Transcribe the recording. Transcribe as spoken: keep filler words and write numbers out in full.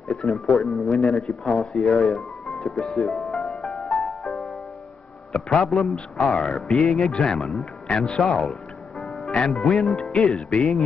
It's an important wind energy policy area to pursue. The problems are being examined and solved, and wind is being